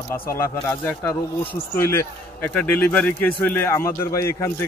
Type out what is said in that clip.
বা চলাফেরা, যে একটা রোগ অসুস্থ হইলে, একটা ডেলিভারি কেস হইলে আমাদের ভাই এখান থেকে।